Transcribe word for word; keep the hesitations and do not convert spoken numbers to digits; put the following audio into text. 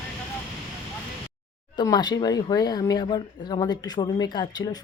তো মাসির বাড়ি হয়ে আমি আবার আমাদের একটু শোরুমে কাজ ছিল।